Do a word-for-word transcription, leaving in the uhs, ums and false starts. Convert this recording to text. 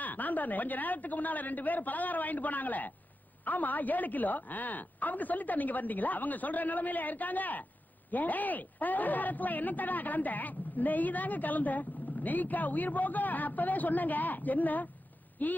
நான் தானே. கொஞ்ச நேரத்துக்கு முன்னால ரெண்டு பேரும் பலகாரம் வாங்கிட்டு போனாங்களே. ஆமா, ஏழு கிலோ. அவங்க சொல்லித்தான் நீங்க வந்தீங்களா? அவங்க சொல்ற நிலைமையில இருக்காங்க. ஏய், பலகாரத்துல என்னத்தடா கலந்த? நெய் தாங்க கலந்த. நெய்க்கா உயிர் போக. நான் அப்பவே சொன்னேங்க. என்ன?